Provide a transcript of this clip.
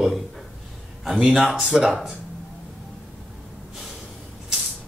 Boy. And me not ask for that.